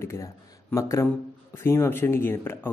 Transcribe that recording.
गिरा। मकरम फहीम अशरफ की गेंद पर।